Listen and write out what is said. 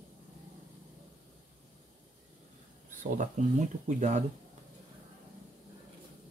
Soldar com muito cuidado.